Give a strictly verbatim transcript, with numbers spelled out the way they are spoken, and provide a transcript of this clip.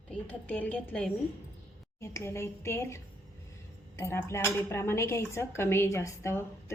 तर इथं तेल घेतलं आहे मी, घेतलेलं आहे तेल. तर आपल्या आवडीप्रमाणे घ्यायचं, कमी जास्त.